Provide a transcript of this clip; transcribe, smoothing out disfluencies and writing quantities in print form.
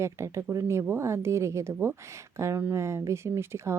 একটা একটা করে নেব আর দিয়ে রেখে দেবো, কারণ বেশি মিষ্টি খাওয়া।